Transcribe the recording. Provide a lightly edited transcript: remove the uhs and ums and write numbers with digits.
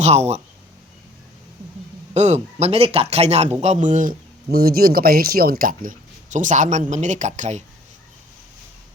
เห่าอ่ะ เออ มันไม่ได้กัดใครนาน ผมก็เอามือยื่นเข้าไปให้เขี้ยวมันกัดนะสงสารมันมันไม่ได้กัดใคร